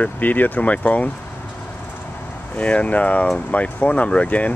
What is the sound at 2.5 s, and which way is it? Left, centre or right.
Speech, left.